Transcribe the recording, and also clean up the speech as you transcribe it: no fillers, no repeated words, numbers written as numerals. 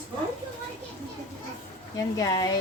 Yan guys.